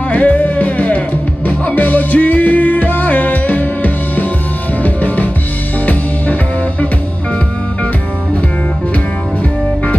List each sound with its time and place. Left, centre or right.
0.1 s music: left